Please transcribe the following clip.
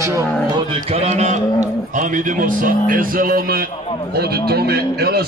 Od Karana, a mi idemo sa Ezelom od Tome.